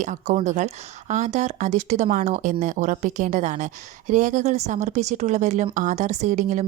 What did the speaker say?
അക്കൗണ്ടുകൾ ആധാർ അധിഷ്ഠിതമാണോ എന്ന് ഉറപ്പിക്കേണ്ടതാണ്. രേഖകൾ സമർപ്പിച്ചിട്ടുള്ളവരിലും ആധാർ സീഡിങ്ങിലും.